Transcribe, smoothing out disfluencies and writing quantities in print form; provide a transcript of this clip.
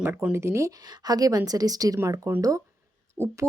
ಮಾಡ್ಕೊಂಡಿದ್ದೀನಿ. ಹಾಗೆ ಒಂದ್ಸರಿ ಸ್ಟಿರ್ ಮಾಡಿಕೊಂಡು ಉಪ್ಪು.